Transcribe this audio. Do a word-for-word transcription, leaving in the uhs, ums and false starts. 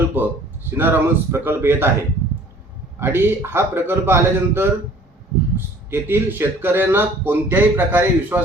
प्रकल्प सिनारामन्स प्रकल्प येत आहे आणि हा प्रकल्प आल्यानंतर तेथील शेतकऱ्यांना कोणत्याही प्रकारे विश्वास.